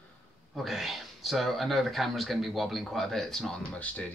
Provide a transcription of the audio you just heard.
Okay, so I know the camera's going to be wobbling quite a bit. It's not on the most sturdy